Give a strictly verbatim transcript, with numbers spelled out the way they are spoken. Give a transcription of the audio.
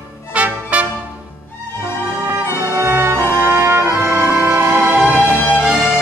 (no speech)